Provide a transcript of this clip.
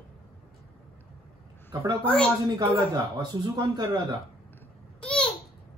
कपड़ा कौन वहां से निकाल रहा था और सुसु कौन कर रहा था?